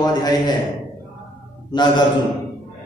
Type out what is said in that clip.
अध्याय है नागार्जुन।